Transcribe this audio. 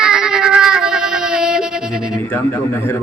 যিনি নিতান্ত মেহেরবান।